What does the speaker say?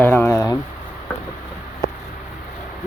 Bismillahirrahmanirrahim.